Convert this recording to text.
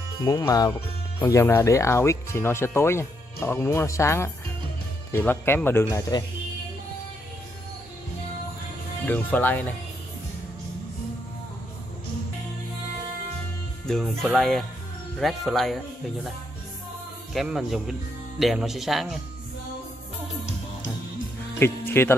Muốn mà con dòng này để AUX thì nó sẽ tối nha. Bác muốn nó sáng thì bác kém vào đường này cho em. Đường fly này, đường fly, red fly đó, đường như này. Kém mình dùng cái đèn nó sẽ sáng nha. Khi ta.